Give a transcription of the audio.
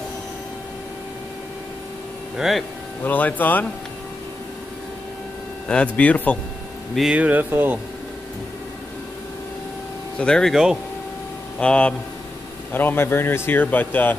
All right, little lights on. That's beautiful, beautiful. So there we go. I don't have my verniers here, but